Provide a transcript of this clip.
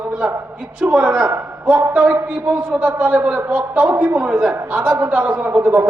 কিচ্ছু বলে না। বক্তা ওই কৃপণ শ্রোতার তালে বলে বক্তাও কৃপণ হয়ে যায়। আধা ঘন্টা আলোচনা করতে বক্তা।